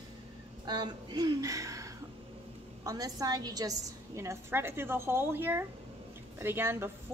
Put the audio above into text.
On this side, you just, you know, thread it through the hole here. But again, before